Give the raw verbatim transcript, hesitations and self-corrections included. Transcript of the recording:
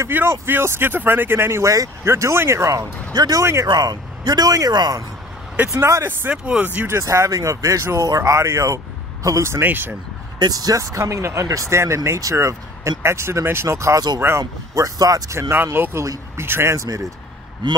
If you don't feel schizophrenic in any way, you're doing it wrong. You're doing it wrong. You're doing it wrong. It's not as simple as you just having a visual or audio hallucination. It's just coming to understand the nature of an extra-dimensional causal realm where thoughts can non-locally be transmitted.